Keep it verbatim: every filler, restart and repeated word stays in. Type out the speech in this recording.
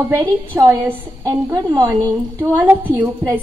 A very joyous and good morning to all of you present.